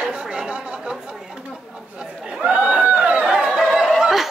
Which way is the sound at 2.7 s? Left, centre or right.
Right.